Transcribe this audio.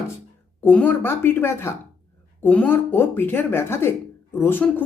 কোমর বা পিঠ ব্যথা। কোমর ও পিঠের ব্যথাতে রসুন খুব